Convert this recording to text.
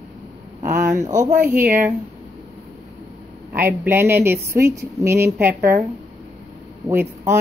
And over here, I blended the sweet mealie pepper with